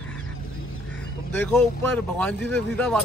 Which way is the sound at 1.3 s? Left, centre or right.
Centre.